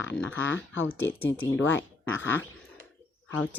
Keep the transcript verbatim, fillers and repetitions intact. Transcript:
านนะคะ เข้าเจ็ดจริง ๆด้วยนะคะ เข้า